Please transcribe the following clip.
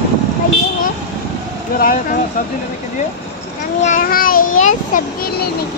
तो ये है, इधर आए थोड़ा सब्जी लेने के लिए। हम यहाँ आए हैं सब्जी लेने के।